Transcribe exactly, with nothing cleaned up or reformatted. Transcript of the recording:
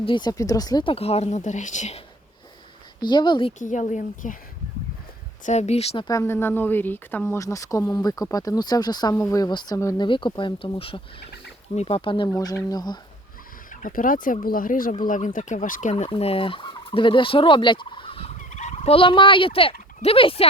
Дивіться, підросли так гарно, до речі. Є великі ялинки. Це більш, напевне, на Новий рік. Там можна з комом викопати. Ну, це вже самовивоз, це ми не викопаємо, тому що мій папа не може в нього. Операція була, грижа була, він таке важке не. не... Диви, диви, що роблять? Поламаєте! Дивися!